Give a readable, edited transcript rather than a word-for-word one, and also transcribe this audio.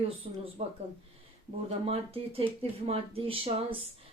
Bakın. Burada maddi teklif, maddi şans.